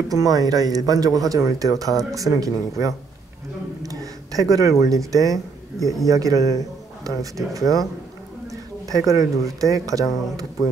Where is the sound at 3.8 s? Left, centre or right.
Right.